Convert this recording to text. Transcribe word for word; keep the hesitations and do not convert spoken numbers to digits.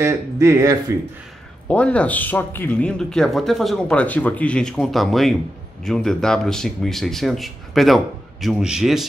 D F. Olha só que lindo que é. Vou até fazer um comparativo aqui, gente, com o tamanho de um D W cinco mil e seiscentos, perdão, de um G.